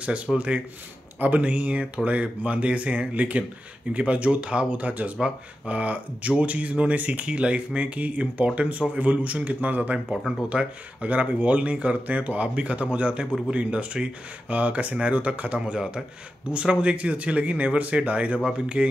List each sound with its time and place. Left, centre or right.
0.3 s speech: centre
1.2 s speech: right
10.5 s speech: right
15.6 s speech: right